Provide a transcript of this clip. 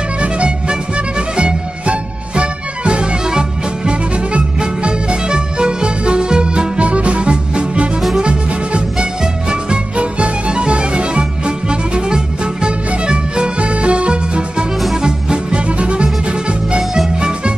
(no speech)